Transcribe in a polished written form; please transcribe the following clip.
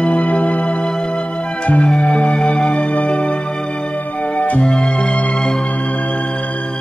(no speech)